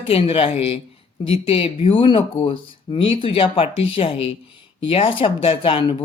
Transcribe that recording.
केंद्र आहे, जिथे "भिवू नकोस, मी तुझ्या पाठीशी आहे" या शब्दाचा अनुभव.